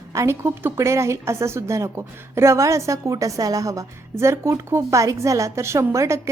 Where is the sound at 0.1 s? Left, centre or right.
Right.